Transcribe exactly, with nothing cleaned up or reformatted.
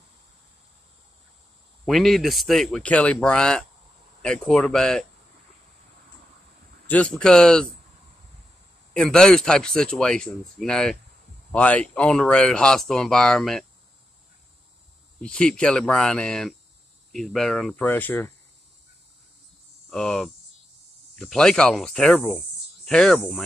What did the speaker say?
We need to stick with Kelly Bryant at quarterback just because in those type of situations, you know, like on the road, hostile environment, you keep Kelly Bryant in. He's better under pressure. Uh, the play calling was terrible. Terrible, man.